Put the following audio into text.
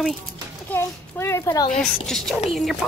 Me. Okay, where do I put all this? Just show me in your pocket.